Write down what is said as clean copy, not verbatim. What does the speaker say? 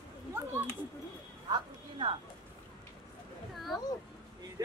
आप रुकिए ना।